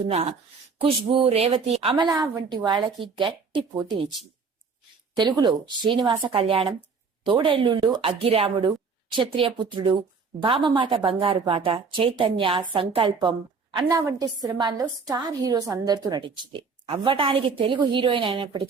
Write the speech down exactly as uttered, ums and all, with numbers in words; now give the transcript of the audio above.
ఖుష్బు, రేవతి, అమల వంటి వాళ్ళకి గట్టి పోటీనిచ్చింది. తెలుగులో శ్రీనివాస కళ్యాణం, తోడేళ్ళు, అగ్గిరాముడు, క్షత్రియ పుత్రుడు, బామమాట బంగారు పాట, చైతన్య, సంకల్పం అన్నా వంటి సినిమాల్లో స్టార్ హీరోస్ అందరితో నటించింది. అవ్వటానికి తెలుగు హీరోయిన్ అయినప్పటికీ.